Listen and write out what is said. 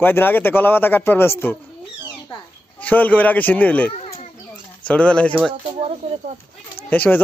কয়দিন আগে তো কলা পাতা কাটবার ব্যস্ত। সোহেল কবির আগে সিন্নি হইলে ছোটবেলা এই সময়।